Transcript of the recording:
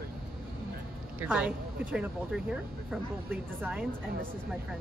Hi, Katrina Boldrey here from Boldly Designs, and this is my friend